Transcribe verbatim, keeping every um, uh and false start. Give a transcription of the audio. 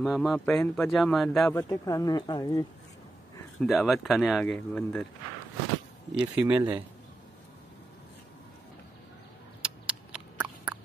मामा पहन पजामा दावत खाने आई, दावत खाने आ गए बंदर। ये फीमेल है।